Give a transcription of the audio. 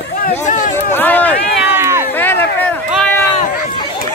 Espera, espera.